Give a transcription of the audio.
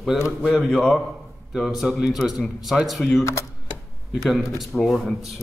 Wherever you are, there are certainly interesting sites for you. You can explore and